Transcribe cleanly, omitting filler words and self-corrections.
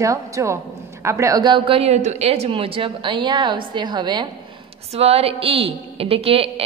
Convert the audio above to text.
જાઓ. જો આપણે અગાઉ કર્યું હતું એ જ મુજબ અહીંયા આવશે હવે સ્વર ઈ, એટલે કે.